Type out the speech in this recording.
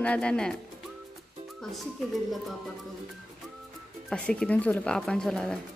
தானே. பசிக்குது இல்லை பாப்பாக்கு? பசிக்குதுன்னு சொல்லு, பாப்பான்னு சொல்லாத.